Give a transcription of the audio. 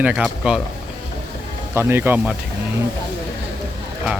นะครับก็ ตอนนี้ก็มาถึง